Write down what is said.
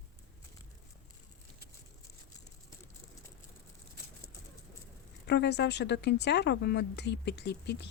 Пров'язавши до кінця, робимо 2 петлі.